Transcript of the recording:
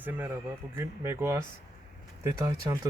Herkese merhaba. Bugün Meguiar's detay çantası.